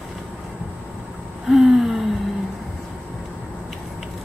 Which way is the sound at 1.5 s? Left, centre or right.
Centre.